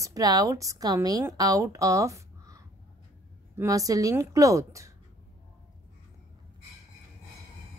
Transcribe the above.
Sprouts coming out of muslin cloth.